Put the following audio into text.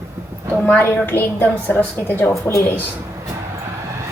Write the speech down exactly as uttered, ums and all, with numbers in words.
તો મારી રોટલી એકદમ સરસ રીતે જો ફૂલી રહી છે.